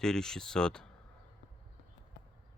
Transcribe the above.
4600.